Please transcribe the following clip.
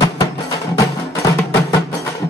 (no speech)